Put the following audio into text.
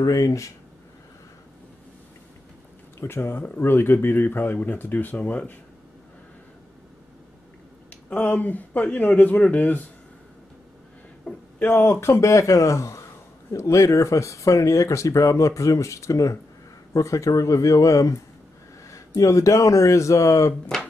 Range, which a really good beater you probably wouldn't have to do so much. But you know, it is what it is. Yeah, I'll come back on later if I find any accuracy problems. I presume it's just going to work like a regular VOM. You know, the downer is